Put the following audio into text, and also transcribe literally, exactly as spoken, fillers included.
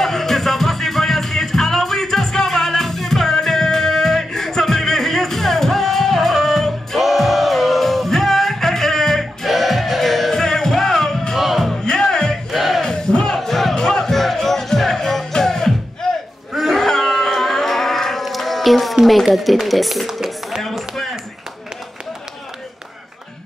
It's a posse for your sketch, all we just go by happy birthday. So maybe hear you say, whoa, yeah, say whoa, yeah, whoa, whoa. If Mega did this. That was classic.